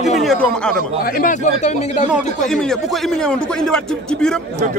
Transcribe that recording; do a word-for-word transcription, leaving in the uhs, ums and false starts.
Humilier doomu aadama. Waaw, image boobu tamit mi ngi daw. Non, du ko humilier. Bu ko humilier woon, du ko indiwaat ci ci biiram.